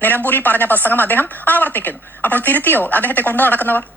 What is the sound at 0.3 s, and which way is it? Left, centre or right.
Speech, left.